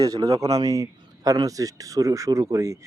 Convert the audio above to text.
দিয়েছিল যখন আমি ফার্মাসিস্ট শুরু শুরু করি।